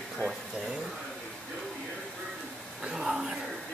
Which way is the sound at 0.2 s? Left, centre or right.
Left.